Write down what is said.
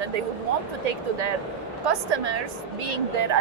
That they would want to take to their customers, being their